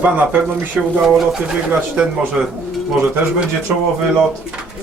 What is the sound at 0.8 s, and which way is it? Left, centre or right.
Speech, centre.